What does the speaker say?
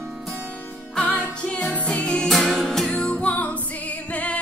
I can't see you, you won't see me.